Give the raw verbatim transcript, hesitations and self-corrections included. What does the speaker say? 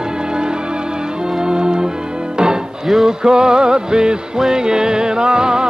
You could be swinging on.